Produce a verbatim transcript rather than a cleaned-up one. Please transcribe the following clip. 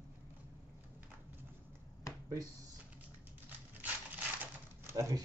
Base.